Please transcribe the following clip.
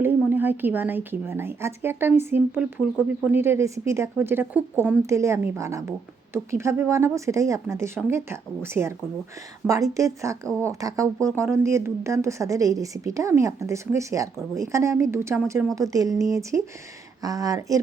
হলেই মনে হয় কী বানাই কী বানাই। আজকে একটা আমি সিম্পল ফুলকপি পনিরের রেসিপি দেখাবো, যেটা খুব কম তেলে আমি বানাবো। তো কীভাবে বানাবো সেটাই আপনাদের সঙ্গে শেয়ার করব। বাড়িতে থাকা উপকরণ দিয়ে দুর্দান্ত স্বাদের এই রেসিপিটা আমি আপনাদের সঙ্গে শেয়ার করব। এখানে আমি 2 চামচের মতো তেল নিয়েছি, আর এর